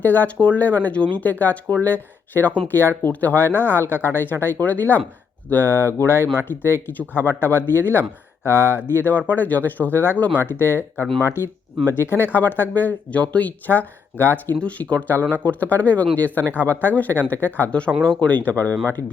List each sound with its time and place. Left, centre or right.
0.0 s speech: left
11.9 s speech: left